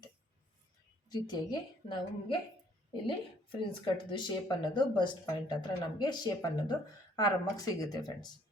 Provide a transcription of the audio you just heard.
ರೀತಿಯಾಗಿ ನಮಗೆ ಇಲ್ಲಿ ಪ್ರಿನ್ಸ್ ಕಟ್ದು ಶೇಪ್ ಅನ್ನೋದು ಬಸ್ಟ್ ಪಾಯಿಂಟ್ ಹತ್ರ ನಮಗೆ ಶೇಪ್ ಅನ್ನೋದು ಆರಾಮಾಗಿ ಸಿಗುತ್ತೆ ಫ್ರೆಂಡ್ಸ್.